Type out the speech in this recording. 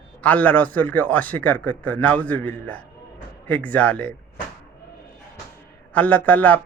আল্লাহ রসুলকে অস্বীকার করত। নাউজুবিল্লাহ। হিকজালে আল্লাহ তাআলা।